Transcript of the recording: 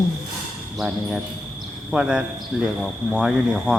บัดนี้ก็พอแต่เลขออกหมออยู่นี่ฮ้อง